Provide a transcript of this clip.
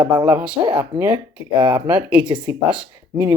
বাংলা ভাষায় আপনি আপনার HSC pass minimum.